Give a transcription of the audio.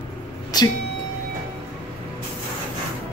చి.